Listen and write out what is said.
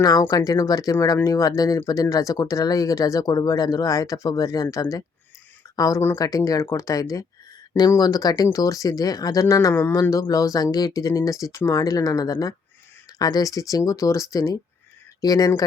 ನಾವು ಕಂಟಿನ್ಯೂ ಬರ್ತೀವಿ ಮೇಡಮ್, ನೀವು 15 20 ದಿನ ರಜೆ ಕೊಟ್ಟಿರಲ್ಲ, ಈಗ ರಜೆ ಕೊಡಬೇಡಿ ಅಂದರು. ಆಯ್ತಪ್ಪ ಬರ್ರಿ ಅಂತಂದೆ. ಅವ್ರಿಗೂ ಕಟಿಂಗ್ ಹೇಳ್ಕೊಡ್ತಾಯಿದ್ದೆ. ನಿಮ್ಗೊಂದು ಕಟಿಂಗ್ ತೋರಿಸಿದ್ದೆ, ಅದನ್ನು ನಮ್ಮಮ್ಮಂದು ಬ್ಲೌಸ್ ಹಂಗೆ ಇಟ್ಟಿದ್ದೆ, ನಿನ್ನೆ ಸ್ಟಿಚ್ ಮಾಡಿಲ್ಲ ನಾನು ಅದನ್ನು. ಅದೇ ಸ್ಟಿಚಿಂಗು ತೋರಿಸ್ತೀನಿ ಏನೇನು.